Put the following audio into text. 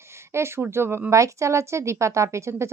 সূর্য bike চালাচ্ছে, দীপা তার পেছন পেছন।